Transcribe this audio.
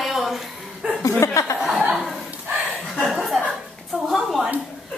It's a long one.